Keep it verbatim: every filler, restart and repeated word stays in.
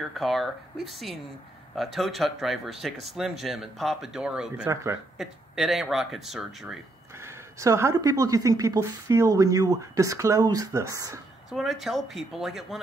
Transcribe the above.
Your car. We've seen uh, tow truck drivers take a Slim Jim and pop a door open. Exactly. It, it ain't rocket surgery. So how do people, do you think people feel when you disclose this? So when I tell people, I get one